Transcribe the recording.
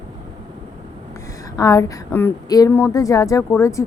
আর এর মধ্যে যা যা করেছি।